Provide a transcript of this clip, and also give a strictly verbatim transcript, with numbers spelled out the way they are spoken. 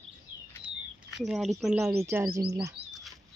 गाडी पण लावली चार्जिंगला.